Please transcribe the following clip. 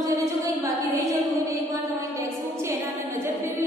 અને જો કંઈક બાકી રહી જતું હોય તો એકવાર તમારી ટેક્સ્ટબુક છે એના અંદર નજર ફેરવી.